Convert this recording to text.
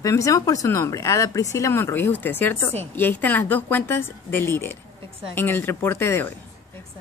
Empecemos por su nombre, Ada Priscila Monroy, es usted, ¿cierto? Sí. Y ahí están las dos cuentas de Líder. Exacto. En el reporte de hoy. Exacto.